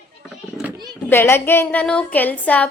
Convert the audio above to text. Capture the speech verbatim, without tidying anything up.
ಬೆಳಗ್ಗೆಯಿಂದನೂ ಕೆಲಸ.